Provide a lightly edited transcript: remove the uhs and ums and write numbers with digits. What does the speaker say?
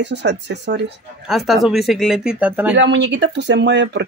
Sus accesorios. Hasta su bicicletita trae. Y la muñequita pues se mueve porque